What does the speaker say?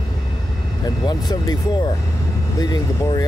And 174 leading the Borealis.